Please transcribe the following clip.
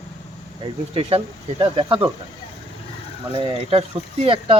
Administration সেটা দেখা দরকার। মানে এটা সত্যি একটা।